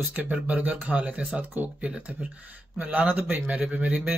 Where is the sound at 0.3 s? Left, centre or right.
Right.